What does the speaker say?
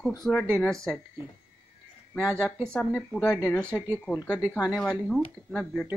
खूबसूरत dinner set की। मैं आज आपके सामने पूरा डिनर सेट ये खोलकर दिखाने वाली हूँ। कितना ब्यूटीफुल।